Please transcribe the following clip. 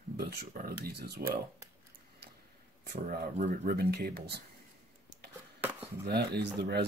Which are these as well for ribbon cables. So that is the